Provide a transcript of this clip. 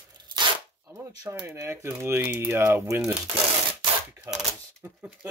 I'm going to try and actively win this battle because.